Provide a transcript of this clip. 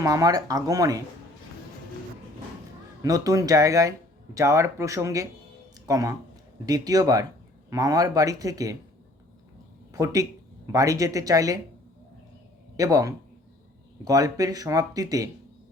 মামার আগমনে নতুন জায়গায় যাওয়ার প্রসঙ্গে, কমা, দ্বিতীয়বার মামার বাড়ি থেকে ফটিক বাড়ি যেতে চাইলে এবং গল্পের সমাপ্তিতে।